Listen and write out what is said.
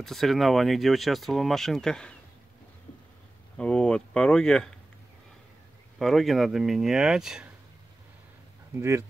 Это соревнование, где участвовала машинка. Вот, пороги надо менять. Дверь.